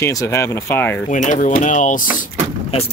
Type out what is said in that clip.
Chance of having a fire when everyone else has.